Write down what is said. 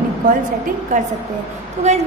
Call setting कर सकते हैं। तो गाइस।